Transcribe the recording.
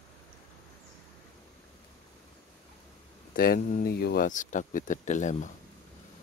Then you are stuck with a dilemma.